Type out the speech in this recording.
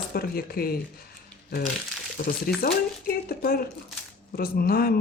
Який розрізали, і тепер розминаємо.